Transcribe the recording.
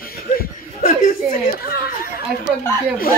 I fucking can't.